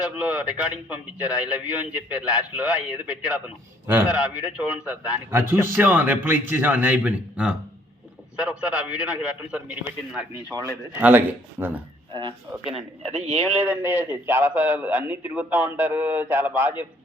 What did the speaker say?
లో రికార్డింగ్ పంపించారు, I love you అని చెప్పారు లాస్ట్ లో, అవి ఏదో పెట్టాడు అతను. సార్ ఆ వీడియో చూడండి సార్, దాని గురించి. చూసాం, రిప్లై ఇచ్చేసాం, అన్నీ అయిపోయినాయి. సార్ ఒకసారి ఆ వీడియో నాకు పెట్టండి సార్, మీరు పెట్టింది నాకు, నేను చూడలేదు. అలాగే నాన్న. ఓకేనండి. అదే ఏం లేదండి, చాలా సార్లు అన్ని తిరుగుతూ ఉంటారు, చాలా బాగా.